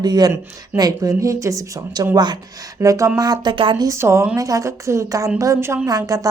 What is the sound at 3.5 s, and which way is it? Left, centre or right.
Speech, right.